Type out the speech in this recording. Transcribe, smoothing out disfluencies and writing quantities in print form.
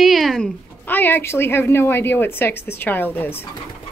Man, I actually have no idea what sex this child is.